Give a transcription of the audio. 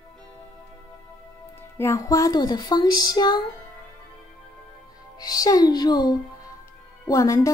让花朵的芳香渗入我们的。